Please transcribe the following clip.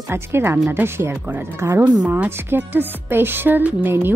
আজকে রান্নাটা শেয়ার করা যাক, কারণ মা আজকে একটা স্পেশাল মেনু।